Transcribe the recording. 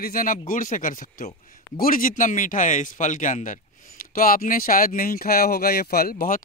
आप गुड़ से कर सकते हो, गुड़ जितना मीठा है इस फल के अंदर। तो आपने शायद नहीं खाया होगा ये फल, बहुत।